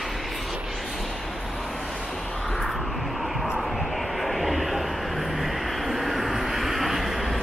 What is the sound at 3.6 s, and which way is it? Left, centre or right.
Vehicle, centre.